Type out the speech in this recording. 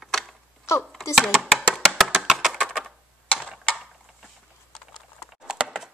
Oh, this way.